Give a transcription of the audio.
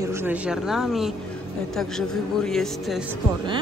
Różne z ziarnami, także wybór jest spory.